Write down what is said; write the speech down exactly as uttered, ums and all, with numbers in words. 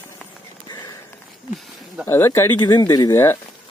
அதான் கடிக்குதுன்னு தெரியுது.